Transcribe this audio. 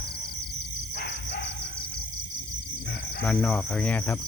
บ้านนอกอย่างเงี้ยครับ